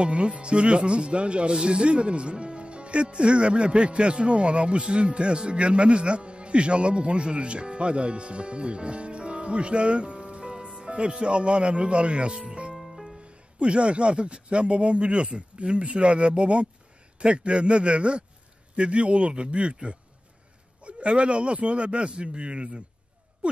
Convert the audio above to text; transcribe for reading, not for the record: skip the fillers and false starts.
Oldunuz, görüyorsunuz. Siz daha önce aracılık etmediniz mi? Ettiyseniz de bile pek tesir olmadan bu sizin tesir gelmenizle inşallah bu konu çözülecek. Hadi hayırlısı bakın, buyurun. Bu işlerin hepsi Allah'ın emri darın yazısıdır. Bu işler artık sen babamı biliyorsun. Bizim bir sülalede babam tek der ne derdi dediği olurdu, büyüktü. Evvel Allah sonra da ben sizin büyüğünüzüm.